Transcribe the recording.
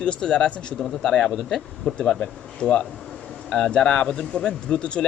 যারা আছেন শুধুমাত্র তারাই আবেদনটা করতে পারবেন। তো যারা আবেদন করবেন দ্রুত চলে।